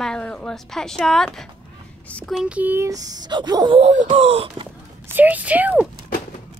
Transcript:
My Littlest Pet Shop. Squinkies. Whoa, whoa, whoa. Series 2!